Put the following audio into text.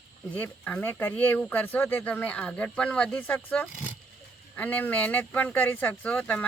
જે અમે કરીએ એવું કરશો તે તમે આગળ પણ વધી શકશો અને મહેનત પણ કરી શકશો. તમા.